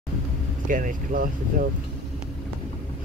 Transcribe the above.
He's getting his glasses off.